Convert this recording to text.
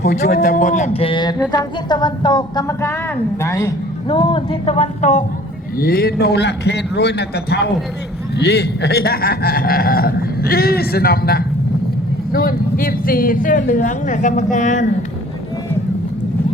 ผู้ช่วยตำบลละเขต อยู่ทางทิศตะวันตกกรรมการ ไหน นู่นทิศตะวันตก ยีโนละเขตรุยนะตะเทายี ยีสนอมนะ นู่น24เสื้อเหลืองน่ะกรรมการ